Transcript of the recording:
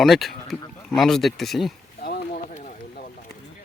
অনেক মানুষ দেখতেছি।